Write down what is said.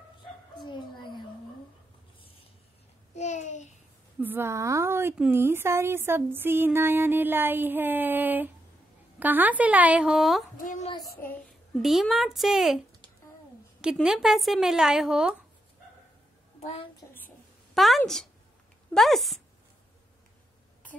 वाह, इतनी सारी सब्जी इनाया ने लाई है। कहाँ से लाए हो? डी मार्ट से। कितने पैसे में लाए हो? 5। 5 बस।